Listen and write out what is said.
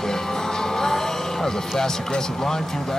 That was a fast, aggressive line through that.